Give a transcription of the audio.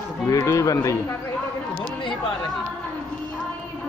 Video ही बन रही है। घूम नहीं पा रही।